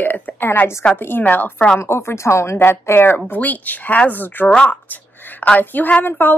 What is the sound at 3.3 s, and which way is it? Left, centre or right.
Speech, left.